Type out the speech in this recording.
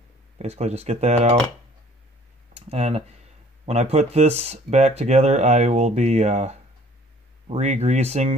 Basically just get that out. And when I put this back together, I will be re-greasing